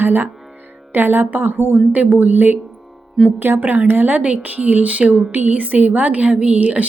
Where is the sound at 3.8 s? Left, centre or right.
Right.